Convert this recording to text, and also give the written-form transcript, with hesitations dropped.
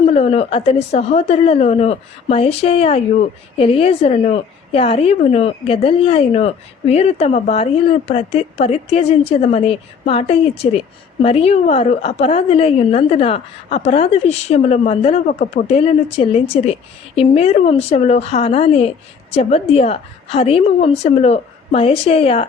లోను అతని సహోదరులలోను మయశేయాయు, ఎలియేజరును, యారీబును, గెదల్యాయును వీరు తమ భార్యలను పరిత్యజించెదమని మాట ఇచ్చిరి. మరియు వారు అపరాధులై ఉన్నందున అపరాధ విషయములో మందలో ఒక పొటేలును చెల్లించిరి. ఇమ్మేరు వంశంలో హానాని, జెబద్యా, హరీము వంశంలో మయశేయా.